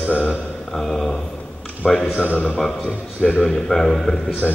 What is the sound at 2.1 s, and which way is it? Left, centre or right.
Speech, left.